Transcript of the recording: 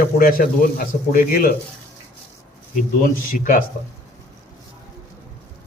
पुढे अशा दोन असं पुढे गेलं की दोन शिका असतात.